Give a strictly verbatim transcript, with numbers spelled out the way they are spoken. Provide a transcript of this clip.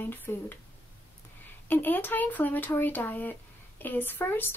Food. An anti-inflammatory diet is first